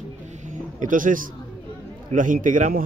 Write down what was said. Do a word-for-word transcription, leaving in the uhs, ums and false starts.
Entonces, las integramos.